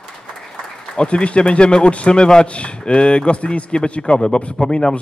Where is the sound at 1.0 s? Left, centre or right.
Left.